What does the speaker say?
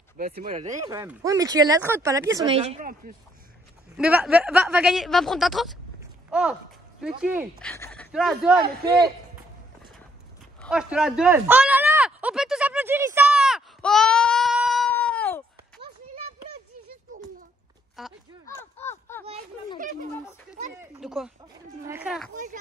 Bah, c'est moi la gagné quand même. Oui, mais tu as la trotte, pas la pièce, on a dit. En plus. Mais va gagner, va prendre ta trotte. Oh, petit, je te la donne, ok? Oh, je te la donne. Oh là là, on peut tous applaudir Issa. Oh. Moi, je l'applaudis juste pour moi. Ah. Oh. Ouais, De quoi? La carte.